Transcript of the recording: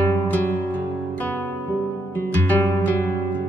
(no speech)